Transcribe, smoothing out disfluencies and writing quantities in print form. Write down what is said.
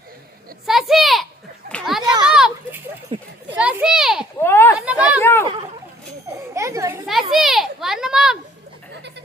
Sasi வர்ணமாம். Sasi வர்ணமாம். Sasi வர்ணமாம்.